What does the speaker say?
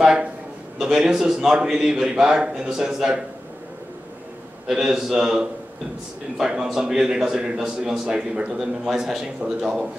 Fact, the variance is not really very bad in the sense that it is, it's in fact on some real data set it does even slightly better than minwise hashing for the job of